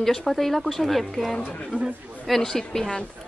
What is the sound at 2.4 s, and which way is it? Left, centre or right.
Speech, centre.